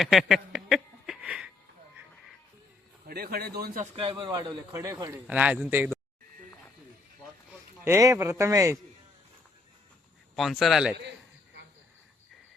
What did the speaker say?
खडे खडे दोन सबस्क्रायबर वाढवले, खडे खडे. नाही, अजून ते एक. ए प्रथमेश, स्पॉन्सर आलेत.